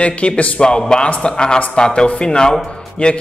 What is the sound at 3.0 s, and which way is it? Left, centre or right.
Speech, left.